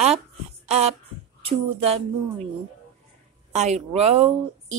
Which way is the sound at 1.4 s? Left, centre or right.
Right.